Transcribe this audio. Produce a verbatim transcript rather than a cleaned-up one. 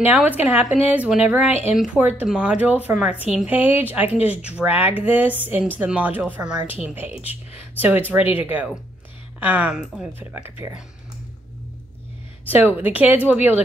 Now what's gonna happen is whenever I import the module from our team page, I can just drag this into the module from our team page. So it's ready to go. Um, let me put it back up here. So the kids will be able to